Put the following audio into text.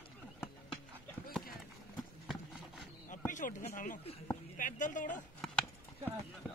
आपे छोड़ना सामने। पैदल दौड़ो।